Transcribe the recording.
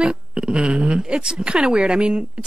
Mm-hmm. It's kind of weird. I mean, it's